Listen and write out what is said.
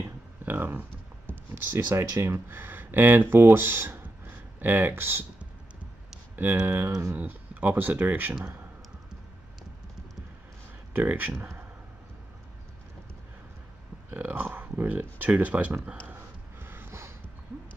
It's SHM, and force acts in opposite direction. Where is it? To displacement.